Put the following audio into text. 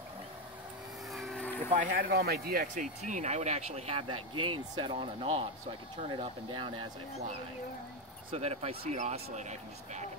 If I had it on my DX18, I would actually have that gain set on a knob so I could turn it up and down as I fly. So that if I see it oscillate, I can just back it.